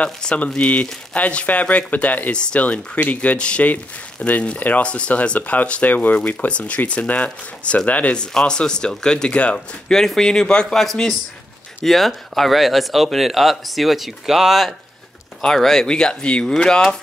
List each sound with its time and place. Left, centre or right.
0.0 s speech: centre
9.9 s speech: centre
11.8 s speech: centre